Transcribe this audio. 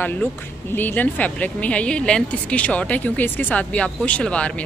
Look linen fabric में है ये। लेंथ इसकी शॉर्ट है क्योंकि इसके साथ भी आपको शलवार मिल।